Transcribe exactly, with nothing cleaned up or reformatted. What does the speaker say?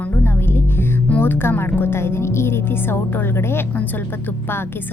ನಾವಿಲ್ಲಿ ಮೋದಕ ಮಾಡ್ಕೋತಾ ಇದ್ದೀನಿ. ಈ ರೀತಿ ಸೌಟ್ ಒಳಗಡೆ ಒಂದು ಸ್ವಲ್ಪ ತುಪ್ಪ ಹಾಕಿ.